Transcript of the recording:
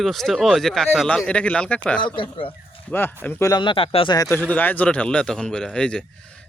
ও যে কাঁকড়া লাল, এটা কি লাল কাঁকড়া? লাল কাঁকড়া। বাহ, আমি কইলাম না কাঁকড়া আছে, হ্যাঁ তো শুধু গায়ে জোরে ঠেললো এতক্ষণ বইরা। এই যে।